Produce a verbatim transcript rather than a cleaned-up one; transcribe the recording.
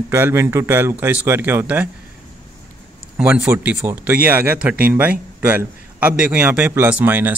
Twelve into twelve का square क्या होता है one forty four, तो ये आ गया thirteen by twelve. अब देखो यहाँ पे प्लस माइनस।